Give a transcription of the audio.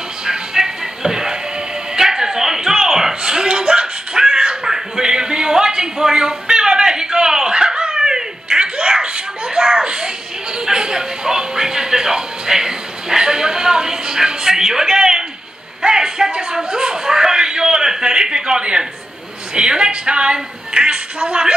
And exit to the right. Catch us on tour! See you next time! We'll be watching for you. Viva Mexico! Adios, amigos! Until the boat reaches the dock. Then, gather your belongings and see you again! Hey, catch us on tour! Oh, you're a terrific audience. See you next time. Hasta la.